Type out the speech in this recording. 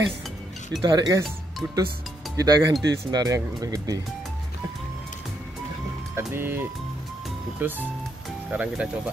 Guys, ditarik guys, putus. Kita ganti senar yang lebih gede. Tadi putus, sekarang kita coba.